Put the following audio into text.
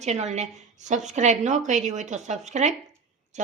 ચેનલને સબસ્ક્રાઈબ ન કરી હોય તો સબસ્ક્રાઈબ.